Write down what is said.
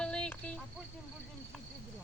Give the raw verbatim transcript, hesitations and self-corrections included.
Великий. А потім будемо всі підряд.